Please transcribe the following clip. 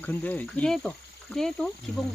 근데 그래도 기본.